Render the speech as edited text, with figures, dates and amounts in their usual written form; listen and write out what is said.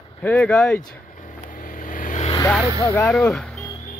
Hey guys, गाह्रो छ गाह्रो।